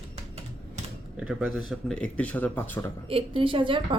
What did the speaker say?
এটার প্রাইস হচ্ছে আপনার 31,500 টাকা। 31,500।